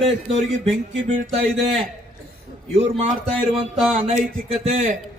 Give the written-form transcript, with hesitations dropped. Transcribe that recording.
ಕಾಂಗ್ರೆಸ್ನವರಿಗೆ ಬೆಂಕಿ ಬೀಳ್ತಾ ಇದೆ. ಇವ್ರು ಮಾಡ್ತಾ ಇರುವಂತಹ ಅನೈತಿಕತೆ.